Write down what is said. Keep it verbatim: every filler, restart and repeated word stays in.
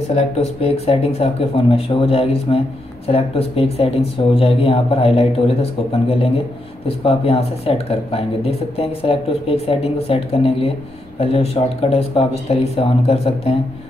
Select to speak settings आपके phone में show हो जाएगी, इसमें select to speak settings show हो जाएगी। यहाँ पर हाईलाइट हो रही है तो इसको ओपन कर लेंगे, तो इसको आप यहाँ से सेट कर पाएंगे। देख सकते हैं कि select to speak setting को सेट करने के लिए पहले जो शॉर्टकट है इसको आप इस तरीके से ऑन कर सकते हैं।